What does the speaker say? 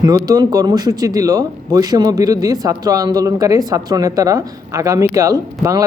নতুন কর্মসূচি দিল বৈষম্য বিরোধী ছাত্র আন্দোলনকারী ছাত্র নেতারা। আগামীকাল।